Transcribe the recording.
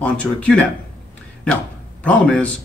onto a QNAP. Now, problem is,